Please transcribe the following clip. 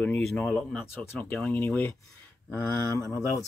And use nylock nut so it's not going anywhere. And although it's